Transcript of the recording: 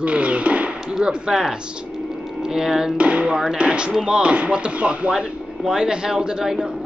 You grew up fast. And you are an actual moth. What the fuck? Why the hell did I know?